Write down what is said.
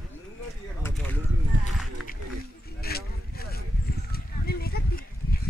Ну, наверное, да. Ну,